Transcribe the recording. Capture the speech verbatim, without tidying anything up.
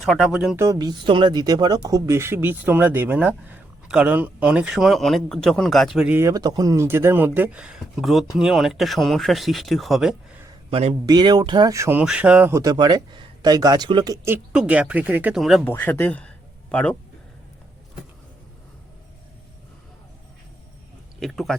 ছটা পর্যন্ত বীজ তোমরা দিতে পারো, খুব বেশি বীজ তোমরা দেবে না, কারণ অনেক সময় অনেক যখন গাছ বেরিয়ে যাবে তখন নিজেদের মধ্যে গ্রোথ নিয়ে অনেকটা সমস্যার সৃষ্টি হবে, মানে বেড়ে ওঠার সমস্যা হতে পারে। তাই গাছগুলোকে একটু গ্যাপ রেখে রেখে তোমরা বসাতে পারো। একটু কাছে।